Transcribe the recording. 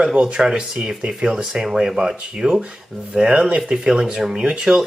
Will try to see if they feel the same way about you. Then, if the feelings are mutual,